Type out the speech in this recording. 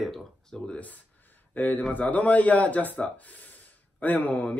よと、そういうことです。で、まず、アドマイヤ・ジャスタ。ね、もう、